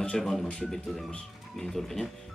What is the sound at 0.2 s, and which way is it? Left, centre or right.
Speech, centre.